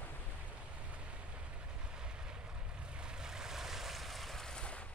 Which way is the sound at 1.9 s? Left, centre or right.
Centre.